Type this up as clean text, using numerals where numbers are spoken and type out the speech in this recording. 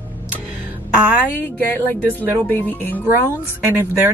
I get like this little baby ingrowns, and if they're